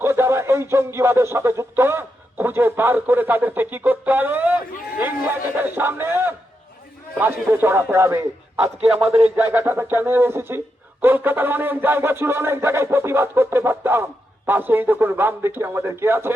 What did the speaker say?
যারা এই জঙ্গিবাদের সাথে যুক্ত খুঁজে বার করে তাদেরকে কি করতে হবে? ইন্ডিয়া গেটের সামনে ফাঁসিতে চড়াতে হবে। আজকে আমাদের এই জায়গাটাতে কেন এসেছি? কলকাতার অনেক জায়গা ছিল, অনেক জায়গায় প্রতিবাদ করতে পারতাম। পাশেই দেখুন বাম দেখি আমাদের কে আছে।